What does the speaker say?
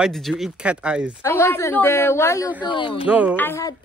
Why did you eat cat eyes? I wasn't there. Why are you filming me? No. I had.